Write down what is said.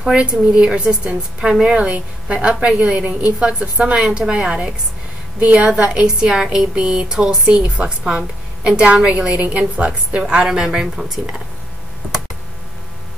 Reported to mediate resistance primarily by upregulating efflux of some antibiotics via the AcrAB TolC efflux pump and downregulating influx through outer membrane protein F.